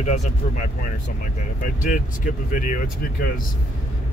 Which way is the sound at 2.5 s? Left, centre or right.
Left.